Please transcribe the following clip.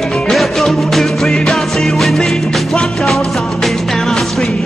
We'll go to the graveyard, see you with me. Watch all zombies down our street.